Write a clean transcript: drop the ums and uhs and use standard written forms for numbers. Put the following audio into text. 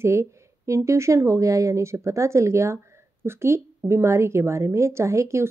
से इंट्यूशन हो गया, यानी उसे पता चल गया उसकी बीमारी के बारे में, चाहे कि।